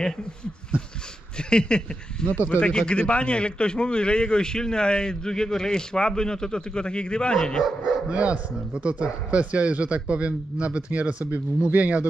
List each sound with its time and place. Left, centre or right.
1.5 s a man's voice: left
2.3 s speech: left
2.6 s a man's voice: left
7.6 s speech: centre
8.1 s a man's voice: right